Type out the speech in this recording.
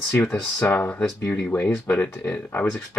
See what this beauty weighs, but I was expecting.